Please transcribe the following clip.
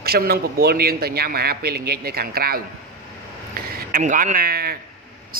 ខ្ញុំនឹងបបួលនាងទៅញ៉ាំអាហារពេលល្ងាចនៅខាងក្រៅ។ I'm gonna